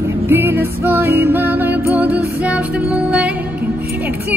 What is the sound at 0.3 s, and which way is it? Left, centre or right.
Music, centre.